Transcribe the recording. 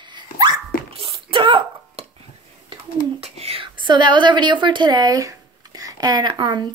Stop! Don't. So that was our video for today. And